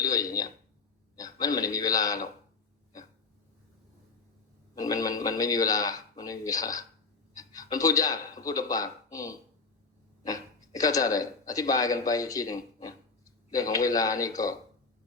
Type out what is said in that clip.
รื่อยๆอย่างเงี้ย นะมันไม่ได้มีเวลาหรอก นะ มันไม่มีเวลา มันไม่มีเวลา มันพูดยาก มันพูดลำบาก นะก็จะได้อธิบายกันไปอีกทีหนึ่งนะ เรื่องของเวลานี่ก็